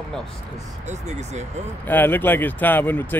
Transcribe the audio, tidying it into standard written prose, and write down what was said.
Something else, 'cause This nigga said, All right, look like it's time for him to take.